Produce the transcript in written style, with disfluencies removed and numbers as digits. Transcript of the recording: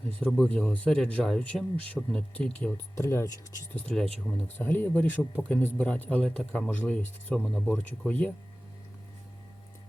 Зробив його заряджаючим, щоб не тільки от стріляючих, чисто стріляючих у мене взагалі я вирішив поки не збирати, але така можливість в цьому наборчику є.